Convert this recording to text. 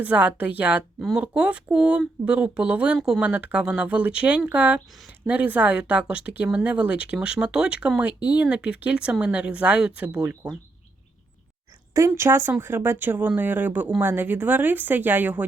Нарізати я морковку, беру половинку, в мене така вона величенька, нарізаю також такими невеличкими шматочками і напівкільцями нарізаю цибульку. Тим часом хребет червоної риби у мене відварився, я його